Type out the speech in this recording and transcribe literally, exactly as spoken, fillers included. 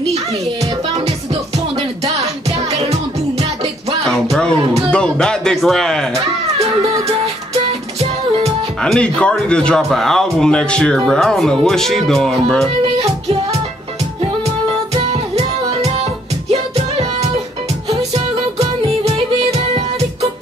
Need me. Yeah, if I don't answer the phone, then I die. Got it on, do not dick ride. Oh, bro, no, not dick ride. I need Cardi to drop an album next year, bro. I don't know what she doing, bro.